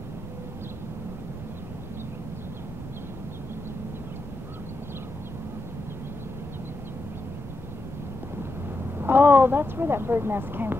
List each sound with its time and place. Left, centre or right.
9.0 s speech: right